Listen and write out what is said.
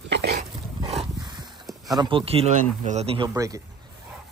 I don't put Kilo in because I think he'll break it.